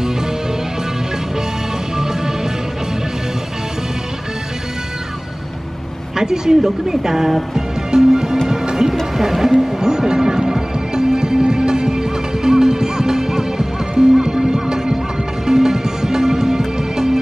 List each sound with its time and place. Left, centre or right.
2.0 s music: centre
6.1 s a woman's voice: right
7.5 s music: centre
9.1 s speech: centre
9.8 s music: centre